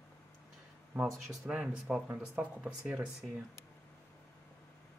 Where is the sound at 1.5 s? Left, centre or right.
Centre.